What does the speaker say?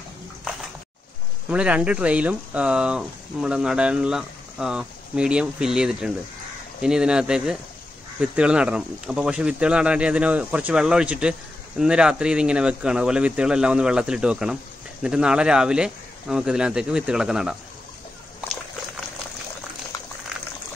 നമ്മൾ രണ്ട് ട്രെയിലും നമ്മൾ നടാനുള്ള മീഡിയം ഫില്ല് ചെയ്തിട്ടുണ്ട്. ഇനി ഇതിനകത്തേക്ക് വിത്തുകൾ നടണം. അപ്പോൾ പക്ഷേ വിത്തുകൾ നടാനായിട്ട് അതിന് കുറച്ച് വെള്ളം ഒഴിച്ചിട്ട് ഇന്ന് രാത്രി ഇതിങ്ങനെ വെക്കുകയാണ്. അതുപോലെ വിത്തുകളെല്ലാം ഒന്ന് വെള്ളത്തിലിട്ട് വെക്കണം. എന്നിട്ട് നാളെ രാവിലെ നമുക്കിതിനകത്തേക്ക് വിത്തുകളൊക്കെ നടാം.